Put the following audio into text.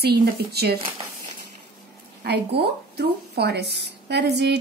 See in the picture. I go through forest. Where is it?